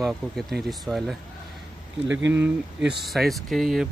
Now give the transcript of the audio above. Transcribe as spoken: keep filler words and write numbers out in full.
आपको कितनी rich soil है, लेकिन इस साइज़ के ये।